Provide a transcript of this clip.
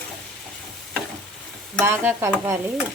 బాగా కలపాలి.